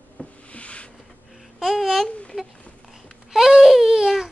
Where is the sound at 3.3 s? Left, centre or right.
Centre.